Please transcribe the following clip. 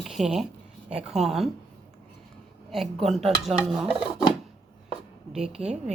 রেখে এখন 1 ঘন্টার জন্য ডেকে।